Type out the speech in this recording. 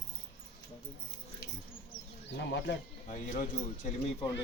మాట్లాడు. ఈరోజు చెలిమి ఫౌండేషన్.